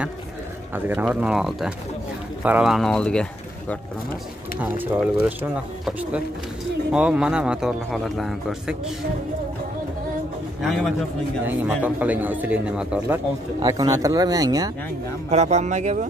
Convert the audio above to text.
Hozirgina 1.06. Faralarni oldiga ko'rib turamiz. Ha, chiroyli bo'lishi unaqa qilib qo'yishdi. Hop, mana motorli holatlarni ko'rsak. Yangi motor qilingan. Yangi motor qilingan, усиленный motorlar. Akkumulyatorlar ham yangi. Yangi. Propanmaga bu?